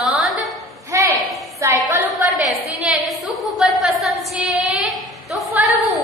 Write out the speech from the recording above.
હૈ. સાયકલ ઉપર બેસીને એને શું ખૂબ જ પસંદ છે? તો ફરવું.